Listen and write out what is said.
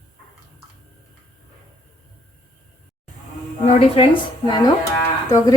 ನೋಡಿ ಫ್ರೆಂಡ್ಸ್, ನಾನು ತೊಗರಿ.